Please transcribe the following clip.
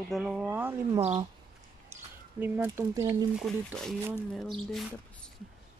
Dalawa, lima. Lima tong tinanim ko dito. Ayun, meron din. Tapos,